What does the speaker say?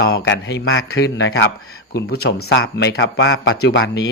กันให้มากขึ้นนะครับ คุณผู้ชมทราบไหมครับว่าปัจจุบันนี้